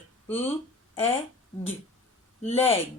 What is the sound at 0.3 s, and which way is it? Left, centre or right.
Speech, centre.